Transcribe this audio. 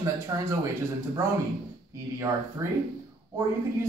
That turns OHs into bromine, PBr3, or you could use